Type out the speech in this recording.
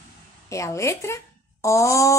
É a letra O.